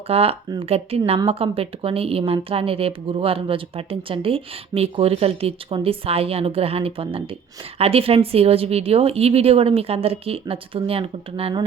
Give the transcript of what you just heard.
ఒక గట్టి నమ్మకం పెట్టుకొని ఈ మంత్రాన్ని రేపు గురువారం రోజు పఠించండి. మీ కోరికలు తీర్చుకోండి, సాయి అనుగ్రహాన్ని పొందండి. అది ఫ్రెండ్స్ ఈరోజు వీడియో. ఈ వీడియో కూడా మీకు అందరికీ నచ్చుతుంది అనుకుంటున్నాను.